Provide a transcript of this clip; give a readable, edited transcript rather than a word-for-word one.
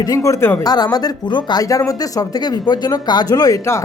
Fitting করতে হবে। আর আমাদের পুরো কাজটার মধ্যে সব থেকে বিপজ্জনক কাজ হলো এটা।